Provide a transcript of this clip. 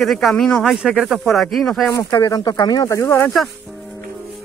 De caminos hay secretos por aquí, no sabíamos que había tantos caminos. ¿Te ayudo, Arantxa?